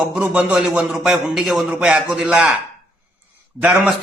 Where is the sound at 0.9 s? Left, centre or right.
Centre.